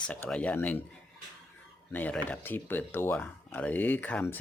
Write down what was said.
สักระยะหนึ่ง ในระดับที่เปิดตัวหรือข้าม